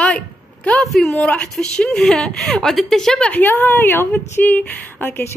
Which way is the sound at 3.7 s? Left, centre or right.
Left.